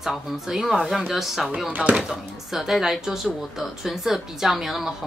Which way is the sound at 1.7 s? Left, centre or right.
Right.